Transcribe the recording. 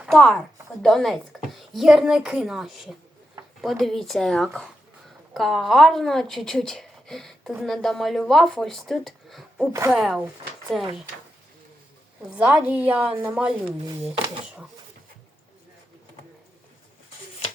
Шахтар Донецьк. Гірники наші. Подивіться, як гарно, чуть-чуть тут не домалював, ось тут УПЛ. Це ж. Ззаді я намалюю, якщо що.